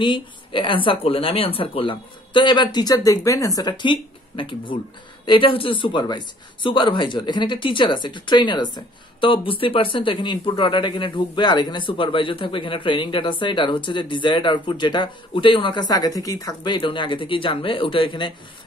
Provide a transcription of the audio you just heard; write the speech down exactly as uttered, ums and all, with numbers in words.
Answer করলেন, আমি answer করলাম। তো এবার টিচার দেখবেন অ্যান্সারটা ঠিক নাকি ভুল। এটা হচ্ছে সুপারভাইজ সুপারভাইজার। এখানে একটা টিচার আছে, একটা ট্রেনার আছে। তো বুঝতেই পারছেন তো, এখানে ইনপুট ডাটাটা এখানে ঢুকবে, আর এখানে সুপারভাইজার থাকবে, এখানে training data set, আর হচ্ছে যে ডিজায়ার্ড আউটপুট যেটা, ওটাই ওনার কাছে আগে থেকেই থাকবে, এটা উনি আগে থেকেই জানবে, ওটা এখানে।